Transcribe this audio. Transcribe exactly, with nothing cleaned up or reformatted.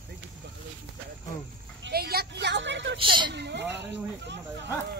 ಏ, ಯಾಕ್ ಯಾವ ಕಡೆ ತೋರಿಸ್ತಾ ಇದೆ ನೀನು?